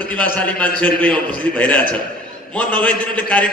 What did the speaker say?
प्रतिभाशाली मान्छेहरूको यहाँ उपस्थिति भइरहेछ। म नगइदिनुले कार्य।